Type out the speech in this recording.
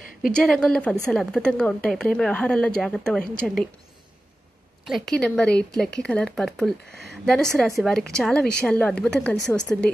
విద్యారంగంలో ఫలితాలు అద్భుతంగా ఉంటాయి. ప్రేమ వ్యవహారాల్లో జాగ్రత్త వహించండి. Lucky number 8, lucky colour purple. ధనుసు రాశి వారికి చాలా విషయాల్లో అద్భుతం కలిసి వస్తుంది.